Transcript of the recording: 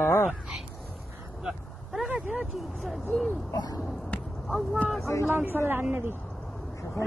رغد هاتي ساعديني. اللهم صل على النبي.